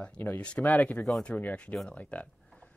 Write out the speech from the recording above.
your schematic if you're going through and you're actually doing it like that.